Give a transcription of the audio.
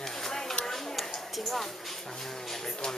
จริงเหรอ อยากได้ตัว